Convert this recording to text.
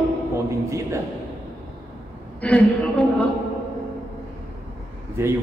Quando em vida? Veio.